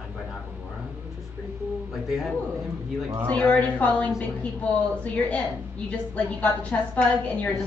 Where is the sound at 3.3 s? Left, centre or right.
Centre.